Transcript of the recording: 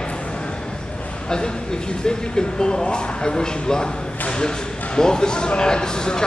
I think if you think you can pull it off, I wish you luck. This is a